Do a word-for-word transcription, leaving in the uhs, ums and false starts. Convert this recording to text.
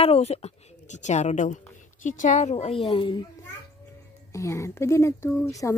So, ah, chicharo daw. Chicharo, ayan. Ayan, pwede na to. Sama.